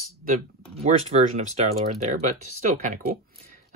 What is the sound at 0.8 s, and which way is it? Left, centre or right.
Speech, right.